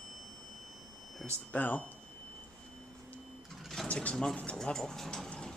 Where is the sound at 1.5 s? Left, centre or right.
Left.